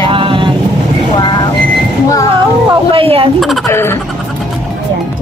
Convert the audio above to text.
Wow. Wow, wow ba yan? Ayan.